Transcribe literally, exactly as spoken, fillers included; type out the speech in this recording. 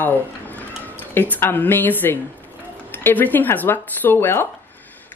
Wow, it's amazing. Everything has worked so well.